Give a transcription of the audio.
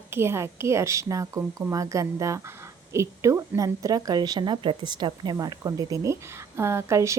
ಅಕ್ಕಿ ಹಾಕಿ ಅರಿಶಿನ, ಕುಂಕುಮ, ಗಂಧ ಇಟ್ಟು ನಂತರ ಕಳಶನ ಪ್ರತಿಷ್ಠಾಪನೆ ಮಾಡ್ಕೊಂಡಿದ್ದೀನಿ. ಕಳಶ.